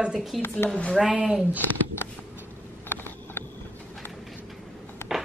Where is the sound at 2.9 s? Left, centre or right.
Left.